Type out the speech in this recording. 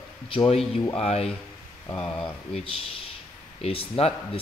JoyUI, which is not the